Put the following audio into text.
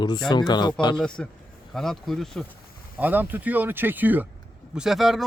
Kurusun Kendini kanatlar. toparlasın. Kanat kurusun. Adam tutuyor, onu çekiyor. Bu sefer ne